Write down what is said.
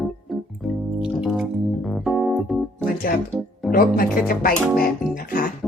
มันจะรสมันก็จะไปอีกแบบหนึ่งนะคะ